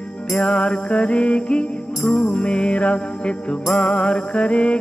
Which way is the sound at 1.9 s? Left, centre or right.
Centre.